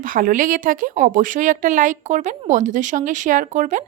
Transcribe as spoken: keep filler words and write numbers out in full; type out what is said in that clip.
ভালো লেগে থাকে অবশ্যই একটা লাইক করবেন, বন্ধুদের সঙ্গে শেয়ার করবেন।